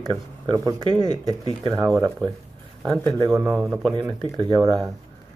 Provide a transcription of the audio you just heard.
Pero ¿por qué stickers ahora, pues? Antes Lego no ponían stickers y ahora.